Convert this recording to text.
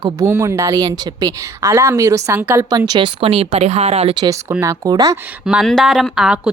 భూమి ఉండాలి అని చెప్పి అలా మీరు సంకల్పం చేసుకొని పరిహారాలు చేసుకున్నా కూడా మందారం ఆకు.